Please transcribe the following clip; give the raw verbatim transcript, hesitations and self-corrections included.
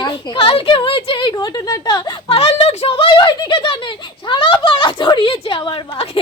কালকে হয়েছে এই ঘটনাটা। পাড়ার লোক সবাই ওইদিকে জানে, সারা পাড়া ছড়িয়েছে আমার মাকে।